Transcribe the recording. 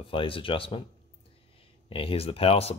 The phase adjustment. And here's the power supply.